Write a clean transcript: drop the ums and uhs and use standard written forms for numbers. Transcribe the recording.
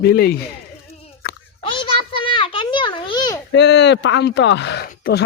বিলেই। এই যাচ্ছে না কেন দিও না। এ পান তো।